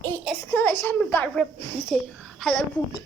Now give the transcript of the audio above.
এই escalation girlfriend দিছে হালার।